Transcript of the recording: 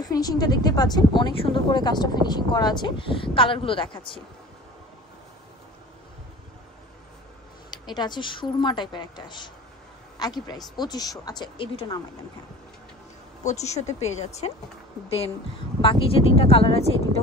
ফিনিশিংটা দেখতে পাচ্ছেন, অনেক সুন্দর করে কাজটা ফিনিশিং করা আছে। কালারগুলো দেখাচ্ছি। এটা আছে সুরমা টাইপের একটা অ্যাশ, একই প্রাইস 2500। আচ্ছা এই দুটো নামাইলাম, হ্যাঁ 2500-তে পেয়ে যাচ্ছেন। দেন বাকি যে তিনটা কালার আছে এই তিনটা।